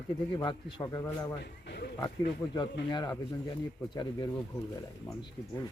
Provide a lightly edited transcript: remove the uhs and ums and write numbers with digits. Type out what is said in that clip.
কালকে থেকে ভাবছি সকালবেলা আবার পাখির ওপর যত্ন নেওয়ার আবেদন জানিয়ে প্রচারে বেরোবো ভোরবেলায়, মানুষকে বলবো।